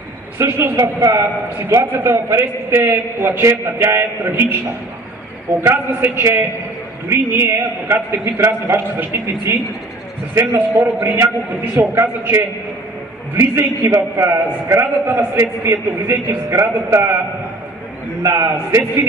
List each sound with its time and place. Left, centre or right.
0.4 s a man's voice: right
0.7 s a man's voice: right
1.2 s a man's voice: right
5.6 s a man's voice: right
18.2 s a man's voice: right